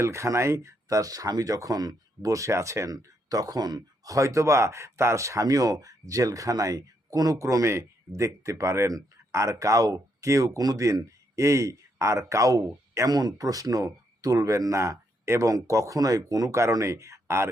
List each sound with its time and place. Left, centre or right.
0.0 s speech: right
13.1 s speech: right